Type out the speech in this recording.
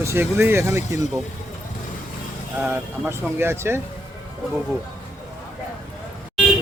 সেগুলোই এখানে কিনবো। আর আমার সঙ্গে আছে বুবু।